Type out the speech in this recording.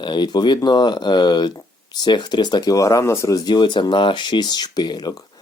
Відповідно, цих 300 кг у нас розділиться на 6 шпильок.